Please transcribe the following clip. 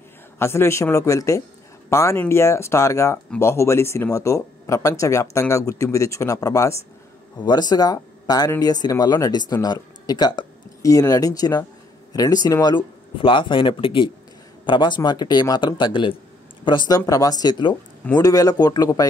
అసలు విషయంలోకి వెళ్తే పాన్ ఇండియా స్టార్గా బాహుబలి సినిమాతో ప్రపంచవ్యాప్తంగా గుర్తింపు తెచ్చుకున్న ప్రభాస్ వరుసగా పాన్ ఇండియా సినిమాల్లో నటిస్తున్నారు. ఇక ఈయన నటించిన రెండు సినిమాలు ఫ్లాప్ అయినప్పటికీ ప్రభాస్ మార్కెట్ ఏమాత్రం తగ్గలేదు. ప్రస్తుతం ప్రభాస్ చేతిలో 3000 కోట్లకు పైగా.